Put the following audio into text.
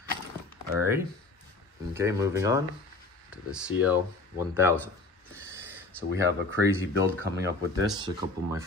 Alrighty. Okay, moving on to the CL1000. So we have a crazy build coming up with this. A couple of my